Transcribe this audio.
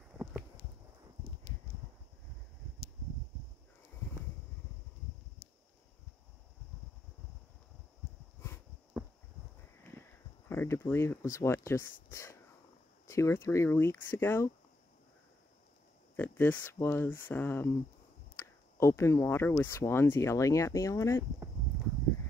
Hard to believe it was, what, just 2 or 3 weeks ago that this was open water with swans yelling at me on it.